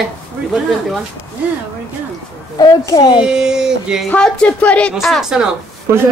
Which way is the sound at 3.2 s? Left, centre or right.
Centre.